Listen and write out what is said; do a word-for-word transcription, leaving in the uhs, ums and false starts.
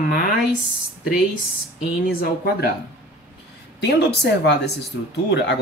Mais três n's ao quadrado. Tendo observado essa estrutura, agora